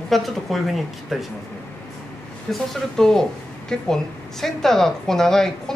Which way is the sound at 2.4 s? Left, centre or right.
Centre.